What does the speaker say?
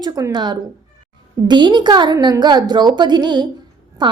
దీని కారణంగా ద్రౌపదిని.